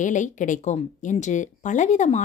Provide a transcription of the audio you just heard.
வேலை கிடைக்கும் என்று பலவிதமான.